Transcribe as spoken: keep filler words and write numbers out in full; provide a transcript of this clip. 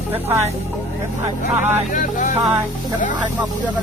સાઠ સાઠ સાઠ સાઠ માં પૂજા.